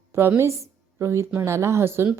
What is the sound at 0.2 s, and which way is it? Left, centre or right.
A woman's voice, right.